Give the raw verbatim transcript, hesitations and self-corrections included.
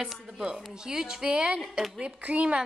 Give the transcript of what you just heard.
Rest of the bowl. I'm a huge fan of whipped cream on.